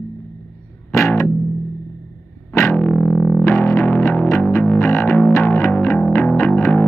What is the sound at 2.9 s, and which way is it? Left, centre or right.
Music, centre.